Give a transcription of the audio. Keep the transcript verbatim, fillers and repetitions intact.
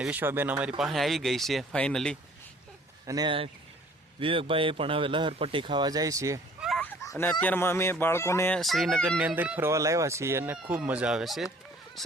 વિશ્વાબેન અમારી પાસે આવી ગઈ છે ફાઇનલી, અને વિવેકભાઈ પણ હવે લહરપટ્ટી ખાવા જાય છે. અને અત્યારમાં અમે બાળકોને શ્રીનગરની અંદર ફરવા લાવ્યા છીએ અને ખૂબ મજા આવે છે.